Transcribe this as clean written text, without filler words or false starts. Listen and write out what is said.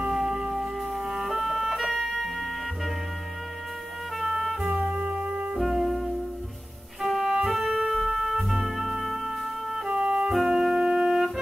(no speech)